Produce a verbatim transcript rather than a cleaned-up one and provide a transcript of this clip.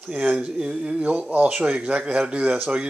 And you'll, I'll show you exactly how to do that. So you